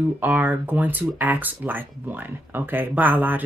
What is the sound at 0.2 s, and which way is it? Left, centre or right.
Speech, right.